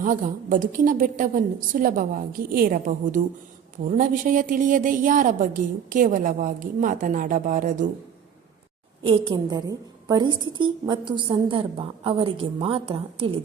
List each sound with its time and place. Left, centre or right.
0.0 s a woman's voice: right
9.0 s a woman's voice: right